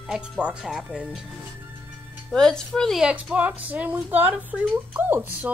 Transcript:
Xbox happened. But it's for the Xbox, and we got a free Rouxls, so